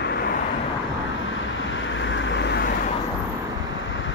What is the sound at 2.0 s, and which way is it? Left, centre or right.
Vehicle, left.